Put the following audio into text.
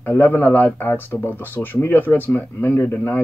11 Alive asked about the social media threats. Mender denied.